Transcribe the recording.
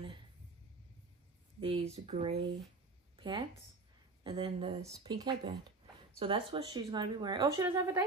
These gray pants and then this pink headband. So that's what she's going to be wearing. Oh, she doesn't have a